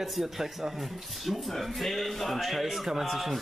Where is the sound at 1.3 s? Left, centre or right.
Centre.